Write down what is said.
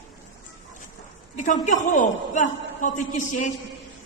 Vi kan ikke håpe på at det ikke skjer.